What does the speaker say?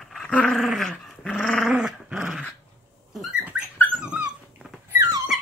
(no speech)